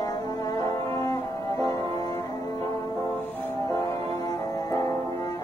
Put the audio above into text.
(no speech)